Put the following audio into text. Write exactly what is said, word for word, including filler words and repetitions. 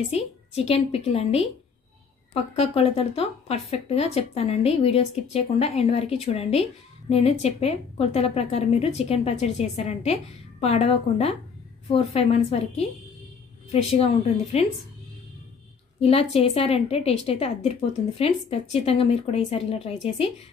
Chicken pickle అండి. పక్కా కొలతలతో పర్ఫెక్ట్గా చెప్తానండి. వీడియో స్కిప్ చేయకుండా ఎండ్ వరకు చూడండి. నేను చెప్పే కొలతల ప్రకారం మీరు చికెన్ పచ్చడి చేశారంటే పాడవకుండా four five months వరకు ఫ్రెష్గా ఉంటుంది ఫ్రెండ్స్. ఇలా చేశారంటే టేస్ట్ అయితే అద్దరిపోతుంది ఫ్రెండ్స్. ఖచ్చితంగా మీరు కూడా ఈసారి ఇలా ట్రై చేసి